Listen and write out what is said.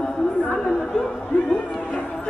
నాన్నన్నట్టు నువ్వు.